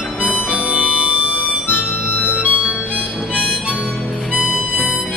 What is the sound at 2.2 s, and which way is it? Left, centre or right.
Music, right.